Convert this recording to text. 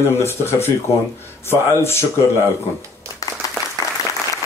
بنفتخر فيكم، فألف شكر لكم.